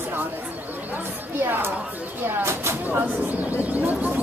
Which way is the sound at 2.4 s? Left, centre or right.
Right.